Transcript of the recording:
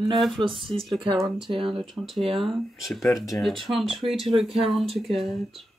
9, le 6, le 41, le 31, C'est perdu. Le 38 et le 44.